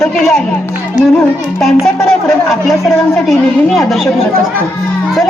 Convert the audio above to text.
केले आहे, म्हणून त्यांचा पराक्रम आपल्या सर्वांसाठी नेहमी आदर्श ठरत असतो. चला.